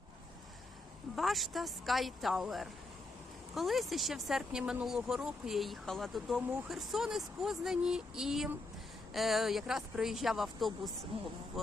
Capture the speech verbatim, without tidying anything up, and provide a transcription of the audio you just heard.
Башта Sky Tower. Колись ще в серпні минулого року я їхала додому у Херсон із Познані і е, якраз проїжджав автобус.